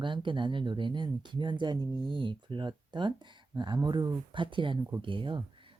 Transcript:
함께 나눌 노래는 김연자 님이 불렀던 아모르 파티라는 곡이에요.